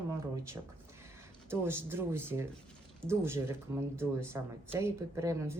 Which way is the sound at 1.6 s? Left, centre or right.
Centre.